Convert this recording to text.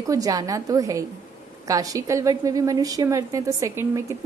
देखो जाना तो है ही। काशी कलवट में भी मनुष्य मरते हैं तो सेकंड में कितने।